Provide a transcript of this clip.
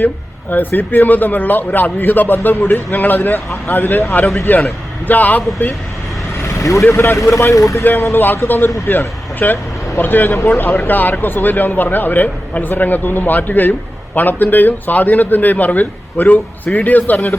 CPM തമ്മിലുള്ള ഒരു അവിഹിത ബന്ധം കൂടി ഞങ്ങൾ അതിനെ ആരോപിക്കുകയാണ്. എന്നുവെച്ചാൽ ആ കുട്ടി UDFന് അനുകൂലമായി വോട്ട് ചെയ്യാമെന്ന് വാക്ക് തന്നൊരു കുട്ടിയാണ്. പക്ഷേ കുറച്ച് കഴിഞ്ഞപ്പോൾ അവർക്ക് ആർക്കും സുഖമില്ല എന്ന് പറഞ്ഞ് അവരെ മത്സരരംഗത്തു നിന്ന് മാറ്റുകയും പണത്തിന്റെയും സ്വാധീനത്തിന്റെയും അറിവിൽ ഒരു CDS തെരഞ്ഞെടുപ്പ്.